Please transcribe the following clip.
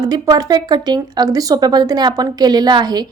अगदी perfect cutting अगदी सोप्या पद्धतीने आपण केलेलं आहे.